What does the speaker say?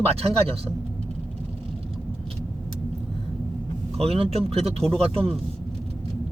마찬가지였어. 거기는 좀 그래도 도로가 좀.